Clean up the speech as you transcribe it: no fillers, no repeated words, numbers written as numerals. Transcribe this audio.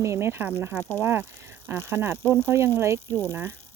เมย์ไม่ทำนะคะ เพราะว่า ขนาดต้นเขายังเล็กอยู่นะ